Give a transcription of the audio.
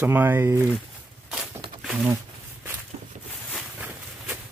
Sa may ano.